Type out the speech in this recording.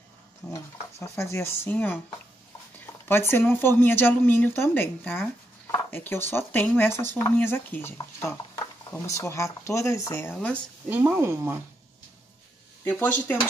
Então, ó, só fazer assim, ó. Pode ser numa forminha de alumínio também, tá? É que eu só tenho essas forminhas aqui, gente. Então, ó, vamos forrar todas elas, uma a uma. Depois de termos